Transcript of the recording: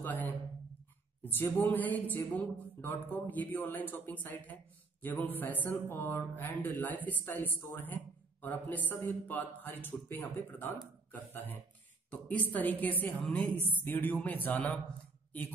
है। जेबोंग है एक, jabong.com, ये भी online shopping site है। जेबोंग फैशन और and life style store है और अपने सभी उत्पाद भारी छूट पे यहाँ पे प्रदान करता है। तो इस तरीके से हमने इस वीडियो में जाना।